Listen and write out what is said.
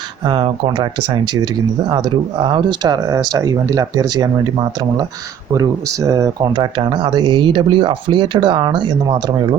Contract sign ചെയ്തിരിക്കുന്നത്. ആ ഒരു സ്റ്റാർ ഇവൻറ്റിൽ അപ്പിയർ ചെയ്യാൻ വേണ്ടി മാത്രമുള്ള ഒരു കോൺട്രാക്റ്റാണ്. അത് AEW affiliated ആണ് എന്ന് മാത്രമേ ഉള്ളൂ.